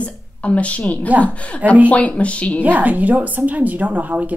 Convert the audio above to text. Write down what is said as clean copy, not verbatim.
A machine. Yeah. A point machine. Yeah, sometimes you don't know how he gets